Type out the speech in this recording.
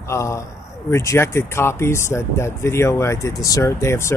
Rejected copies, that video where I did the day of